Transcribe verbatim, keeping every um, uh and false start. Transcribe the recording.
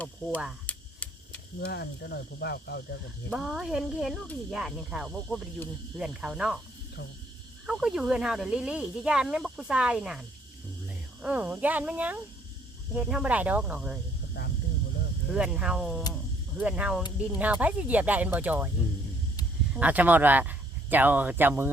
อบครัว เมื่ออันเจ้าหน่อยผู้บ่าวเก่าเจ้าก็เห็น บ่เห็นเห็นว่าพี่ญาติยังเขาบ่ก็บ่ได้อยู่เฮือนเขาเนาะ เขา เขาก็อยู่เฮือนเฮาเด้อลี่ๆที่ญาติแม่นบ่ผู้ชายนั่น รู้แล้ว เออญาติมันยังเฮ็ดเฮาบ่ได้ดอกเนาะเฮ้ย ก็ตามตื้อบ่เลิก เฮือนเฮาเฮือนเฮาดินเฮาไผสิเหยียบได้เป็นบ่จอย อืมเอาสมมติว่าเจ้าเจ้ามือ